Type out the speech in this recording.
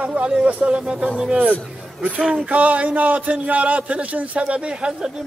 Aleyhi ve sellem Efendimiz. Bütün kainatın yaratılışın sebebi Hazreti.